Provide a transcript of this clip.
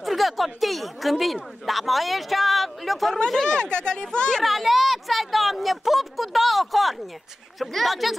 Strigă copiii când vin, dar mai ăștia le-o Mănâncă, că le fac. Firaleț-ai, Doamne, pup cu două corne. Și dar ce?